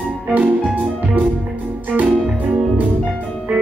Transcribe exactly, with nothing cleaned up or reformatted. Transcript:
(no speech)